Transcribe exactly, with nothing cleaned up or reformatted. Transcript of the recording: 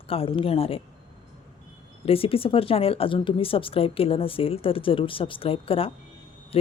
काढून घेणार आहे. रेसिपी सफर चॅनेल अजून तुम्ही सबस्क्राईब केलं नसेल तर जरूर सबस्क्राईब करा.